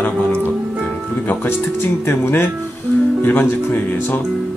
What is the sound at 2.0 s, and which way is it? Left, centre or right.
A man's voice, left.